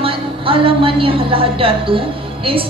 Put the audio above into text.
Alamaniah Lahad Datu.